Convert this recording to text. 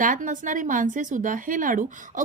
दात नसणारी माणसे सुद्धा हे लाडू.